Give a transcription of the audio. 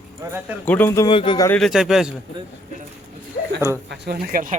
কুটুম, তুমি গাড়িটা চাপে আসবে।